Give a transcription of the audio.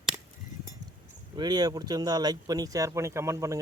Video பிடிச்சிருந்தா like பண்ணி, share பண்ணி, கமெண்ட் பண்ணுங்கள்.